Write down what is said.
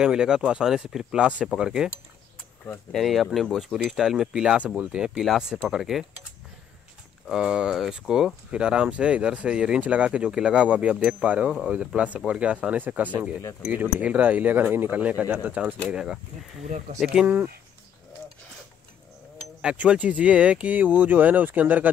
मिलेगा तो आसानी से फिर प्लास से पकड़ के, यानी अपने भोजपुरी स्टाइल में पिलास बोलते हैं, पिलास से पकड़ के इसको फिर आराम से इधर से ये रिंच लगा के, जो कि लगा हुआ अभी आप देख पा रहे हो, और इधर प्लास से पकड़ के आसानी से कसेंगे तो ये जो ढील रहा है हिलेगा नहीं, निकलने का ज़्यादा चांस नहीं रहेगा। लेकिन एक्चुअल चीज़ ये है कि वो जो है ना उसके अंदर का।